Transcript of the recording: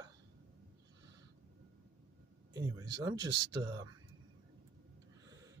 Anyways, I'm just